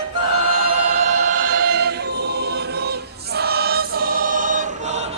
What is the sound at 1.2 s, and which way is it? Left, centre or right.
Choir, right.